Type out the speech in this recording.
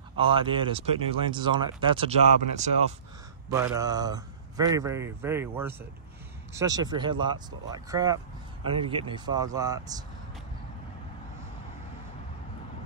All I did is put new lenses on it. That's a job in itself, but very, very, very worth it. Especially if your headlights look like crap. I need to get new fog lights.